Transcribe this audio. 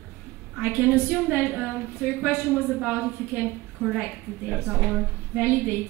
I can assume that, so your question was about if you can correct the data or validate.